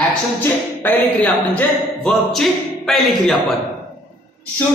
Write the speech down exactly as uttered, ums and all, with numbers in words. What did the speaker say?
ॲक्शनची पहिली क्रिया म्हणजे वर्बची पहिली क्रियापद. शुड.